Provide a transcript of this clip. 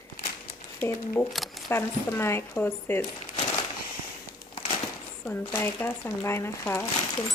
Facebook Sun Smile Closet สนใจก็สั่งได้นะคะขอบคุณ